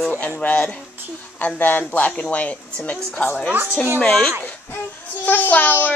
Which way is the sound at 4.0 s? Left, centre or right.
Centre.